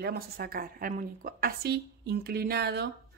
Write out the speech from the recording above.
Le vamos a sacar al muñeco así, inclinado.